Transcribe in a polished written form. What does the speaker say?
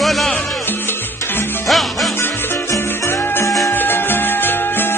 Buena.